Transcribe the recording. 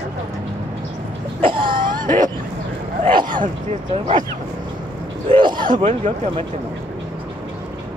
Sí, está bueno. Bueno, yo últimamente no.